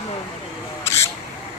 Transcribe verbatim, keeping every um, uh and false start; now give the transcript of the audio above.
โมง